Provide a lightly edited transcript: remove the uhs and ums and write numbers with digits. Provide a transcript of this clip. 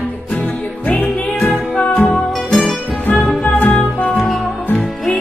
Could be your reindeer of gold. Come along, we.